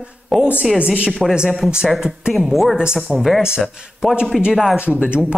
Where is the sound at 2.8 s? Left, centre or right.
Centre.